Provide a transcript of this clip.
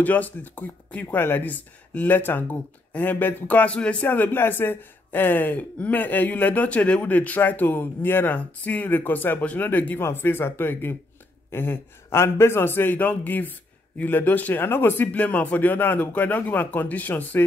Just keep quiet like this, let am go. But because we dey see am, e be like say Yul Edochie dey even dey try to near am, see reconcile, but she no dey give am face at all again. And based on say e don give Yul Edochie, I no go still blame am for the other hand, because e don give am condition say.